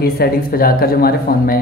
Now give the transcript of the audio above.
Settings पे जाकर जो हमारे फ़ोन में।